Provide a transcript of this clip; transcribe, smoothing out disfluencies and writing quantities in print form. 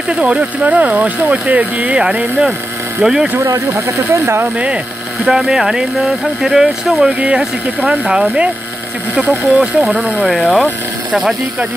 때 좀 어렵지만은 시동 걸 때 여기 안에 있는 연료를 집어넣어가지고 바깥으로 뺀 다음에 그 다음에 안에 있는 상태를 시동 걸기 할 수 있게끔 한 다음에 지금 부스터 꽂고 시동 걸어놓은 거예요. 자, 바디까지.